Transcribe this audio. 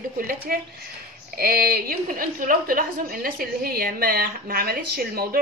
دي كلها. يمكن انتوا لو تلاحظوا الناس اللي هي ما عملتش الموضوع.